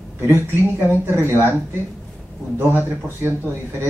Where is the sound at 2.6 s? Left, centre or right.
Right.